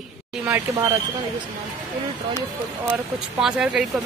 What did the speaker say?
D mart के बाहर आ चुका हूँ, देखिए सामान पूरी ट्रॉली फुल और कुछ 5000 करीब का।